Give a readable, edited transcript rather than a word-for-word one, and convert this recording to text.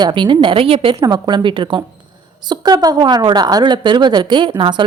அப்படின்னு நிறைய பேர் நம்ம குழம்பிட்டு இருக்கோம். சுக்கிர பகவானோட அருளை பெறுவதற்கு நான் சொல்ல